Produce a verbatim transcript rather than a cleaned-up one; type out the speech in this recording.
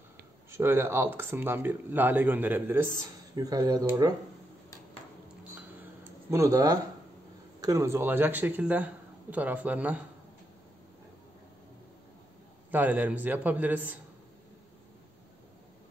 Şöyle alt kısımdan bir lale gönderebiliriz yukarıya doğru. Bunu da kırmızı olacak şekilde bu taraflarına lalelerimizi yapabiliriz.